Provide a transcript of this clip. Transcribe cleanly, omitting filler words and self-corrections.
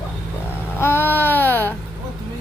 তুমি।